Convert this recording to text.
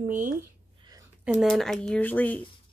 Me. And then I usually